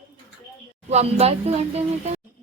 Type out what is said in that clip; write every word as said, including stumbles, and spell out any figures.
ಒಂಬತ್ತು ಗಂಟೆ ಮಟ್ಟ.